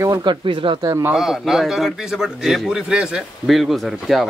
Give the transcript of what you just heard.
केवल cut piece रहता है माल तो पूरा हाँ, नाम का एकदम। कट पीस है, बट ये पूरी फ्रेश है। बिल्कुल सर, क्या।